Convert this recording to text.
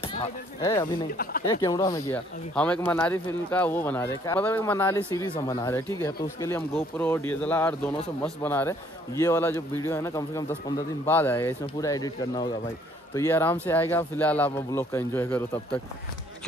हाँ, अभी नहीं, ये कैमरा में गया। हम एक मनाली फिल्म का वो बना रहे हैं, मतलब एक मनाली सीरीज हम बना रहे हैं, ठीक है। तो उसके लिए हम GoPro DSLR दोनों से मस्त बना रहे हैं। ये वाला जो वीडियो है ना कम से कम 10-15 दिन बाद आएगा, इसमें पूरा एडिट करना होगा भाई, तो ये आराम से आएगा। फिलहाल आप ब्लॉग का एंजॉय करो तब तक।